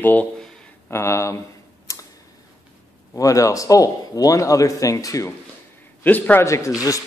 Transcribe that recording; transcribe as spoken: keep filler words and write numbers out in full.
Um, what else? Oh, one other thing too. This project is just